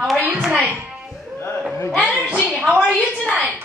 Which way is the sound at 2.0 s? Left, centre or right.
Centre.